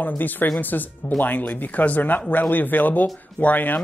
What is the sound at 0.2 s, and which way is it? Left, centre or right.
Speech, left.